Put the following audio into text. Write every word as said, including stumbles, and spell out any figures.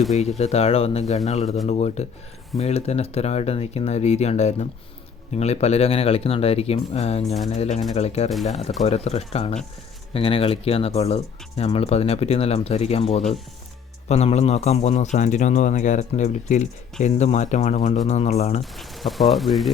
ഉപയോഗിച്ചിട്ട് താഴെ വന്ന് ഗണ്ണുകൾ എടുത്തുകൊണ്ട് പോയിട്ട് മേളിൽ തന്നെ സ്ഥിരമായിട്ട് നിൽക്കുന്ന രീതി ഉണ്ടായിരുന്നു. നിങ്ങളിൽ പലരും അങ്ങനെ കളിക്കുന്നുണ്ടായിരിക്കും. ഞാനതിലങ്ങനെ കളിക്കാറില്ല. അതൊക്കെ ഓരോരുത്തരുടെ ഇഷ്ടമാണ് എങ്ങനെ കളിക്കുക എന്നൊക്കെ ഉള്ളത്. നമ്മളിപ്പോൾ അതിനെപ്പറ്റിയൊന്നുമല്ല സംസാരിക്കാൻ പോകുന്നത്. അപ്പോൾ നമ്മൾ നോക്കാൻ പോകുന്നത് സാന്റിനോ എന്ന് പറയുന്ന ക്യാരക്ടറിന്റെ എബിലിറ്റിയിൽ എന്ത് മാറ്റമാണ് കൊണ്ടുവന്നതെന്നുള്ളതാണ്. അപ്പോൾ വീഡിയോ.